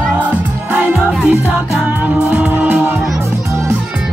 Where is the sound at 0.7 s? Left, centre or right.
Right.